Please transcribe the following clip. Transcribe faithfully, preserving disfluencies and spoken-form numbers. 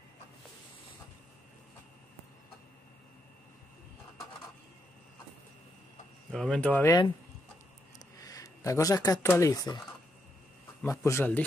De momento va bien. La cosa es que actualice. Más pulsa el disco.